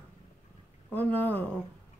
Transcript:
Oh no.